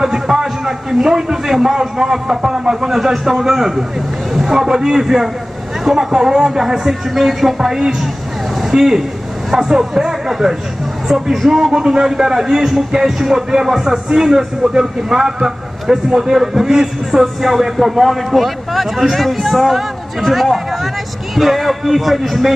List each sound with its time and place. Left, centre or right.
0.0 s a man's voice: centre
17.4 s a man's voice: centre